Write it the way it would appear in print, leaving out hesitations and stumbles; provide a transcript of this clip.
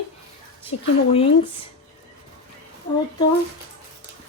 Chicken wings ও তো।